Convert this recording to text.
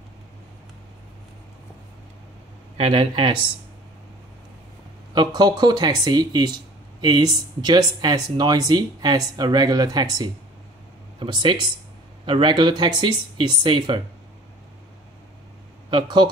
And then S. A Coco taxi is just as noisy as a regular taxi. Number 6. A regular taxi is safer. A Coco